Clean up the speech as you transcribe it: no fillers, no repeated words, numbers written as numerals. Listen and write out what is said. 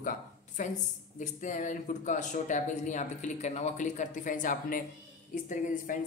का। तो फ्रेंड्स देखते हैं इनपुट का show tab easily यहाँ पे क्लिक करना होगा। क्लिक करते फ्रेंड्स आपने इस तरीके से फ्रेंड्स।